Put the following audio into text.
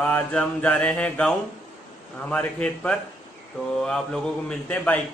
आज हम जा रहे हैं गांव हमारे खेत पर, तो आप लोगों को मिलते हैं बाइक।